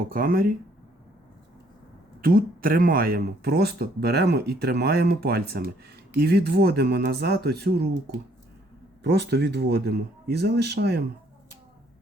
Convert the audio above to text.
Камері. Тут тримаємо. Просто беремо і тримаємо пальцями. І відводимо назад оцю руку. Просто відводимо і залишаємо.